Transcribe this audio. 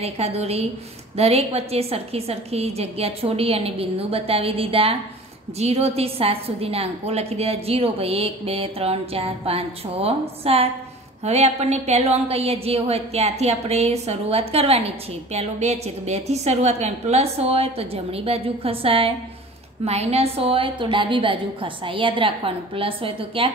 રેખા દોરી, દરેક વચ્ચે સરખી સરખી જગ્યા છોડી અને બિંદુ બતાવી દીધા. 0થી 7 સુધીના અંકો લખી દીધા. 0 પછી 1, 2, 3, 4, 5, 6, 7. હવે આપણને પહેલો અંક અહીંયા જે હોય ત્યાંથી આપણે શરૂઆત કરવાની છે. પહેલો 2 છે તો 2થી શરૂઆત કરવાની. પ્લસ હોય તો જમણી બાજુ ખસાય, માઇનસ હોય તો ડાબી બાજુ ખસાય. યાદ રાખવાનું, પ્લસ હોય તો ક્યાં?